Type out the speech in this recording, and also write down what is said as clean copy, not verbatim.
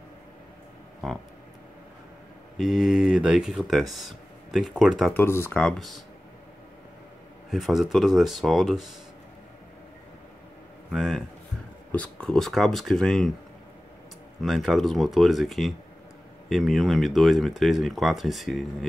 Ó. E daí o que acontece? Tem que cortar todos os cabos, refazer todas as soldas, né? Os cabos que vêm na entrada dos motores aqui, M1, M2, M3, M4,